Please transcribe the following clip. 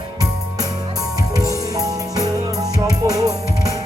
Swapan.